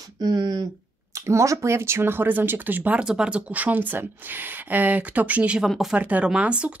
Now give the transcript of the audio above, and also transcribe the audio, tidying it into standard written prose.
Może pojawić się na horyzoncie ktoś bardzo, bardzo kuszący, kto przyniesie Wam ofertę romansu,